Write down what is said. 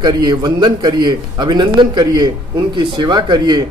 करिए, वंदन करिए, अभिनंदन करिए, उनकी सेवा करिए।